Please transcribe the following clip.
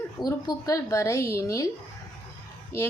உறுப்புகள் வரை எனில்.